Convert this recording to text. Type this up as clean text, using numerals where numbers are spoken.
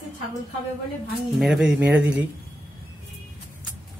ছাগল খাবে বলে ভাঙি মেরে মেরে দিলি।